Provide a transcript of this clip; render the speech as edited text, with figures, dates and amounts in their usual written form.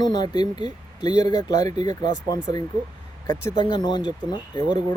నా టీంకి క్లియర్గా, క్లారిటీగా క్రాస్ స్పాన్సరింగ్కు ఖచ్చితంగా నో అని చెప్తున్నా. ఎవరు కూడా.